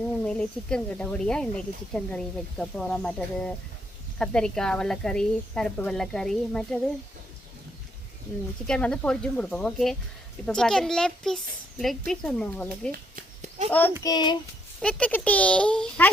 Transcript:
உண்மையிலே சிக்கன் கேட்டபடியாக இன்றைக்கு சிக்கன் கறி வைக்க போகிறோம். மற்றது கத்தரிக்காய் வெள்ளைக்கறி, பருப்பு வெள்ளைக்கறி, மற்றது சிக்கன் வந்து பொரிச்சும் கொடுப்போம். ஓகே, இப்போ Chicken leg piece. Leg piece வேணுமா உங்களுக்கு? ஓகே. ரித்துக்குட்டி.